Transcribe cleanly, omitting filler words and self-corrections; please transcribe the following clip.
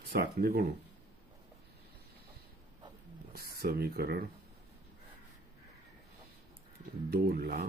7ने गुणू. समीकरण 2ला.